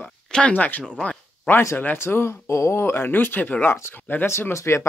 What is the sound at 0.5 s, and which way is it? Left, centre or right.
Speech, left.